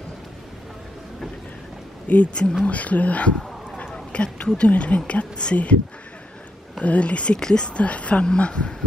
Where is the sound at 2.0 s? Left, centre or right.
Left.